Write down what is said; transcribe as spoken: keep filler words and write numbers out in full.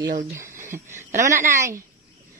Yield. Ano man na, Nay?